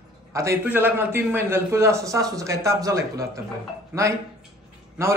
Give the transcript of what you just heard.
आता हे तुझ्या लग्नाला 3 महिने झाले, तुझा असं सासूचा काय ताप झालाय तुला आतापर्यंत? नाही. नवऱ्या.